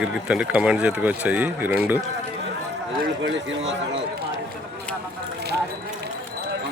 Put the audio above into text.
దగ్గరికి తండ్రి కమాండ్ చేతికి వచ్చాయి ఈ రెండు. శ్రీనివాసరావు.